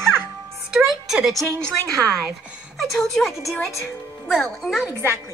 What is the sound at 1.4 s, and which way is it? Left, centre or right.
Speech, right.